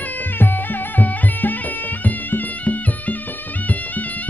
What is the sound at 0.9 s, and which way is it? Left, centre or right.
Music, left.